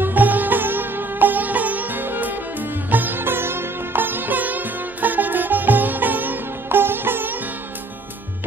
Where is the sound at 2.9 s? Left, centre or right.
Right.